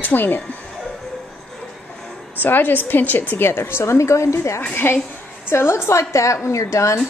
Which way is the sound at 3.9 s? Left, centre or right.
Left.